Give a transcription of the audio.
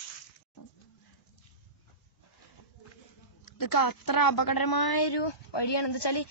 ഇതൊക്കെ അത്ര അപകടകരമായൊരു വഴിയാണ്. എന്താ വെച്ചാൽ